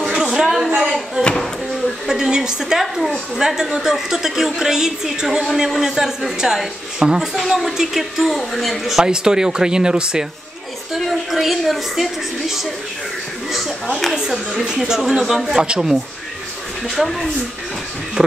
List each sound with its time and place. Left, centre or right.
0.1 s a sound: centre
2.0 s a woman's voice: centre
2.8 s a woman's voice: centre
11.0 s a woman's voice: centre
14.1 s a woman's voice: centre
16.8 s a woman's voice: centre